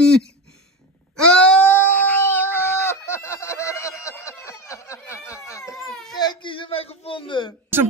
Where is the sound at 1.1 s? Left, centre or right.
Centre.